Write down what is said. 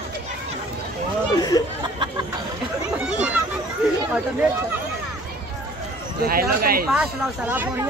Hello guys. पास लाओ साला।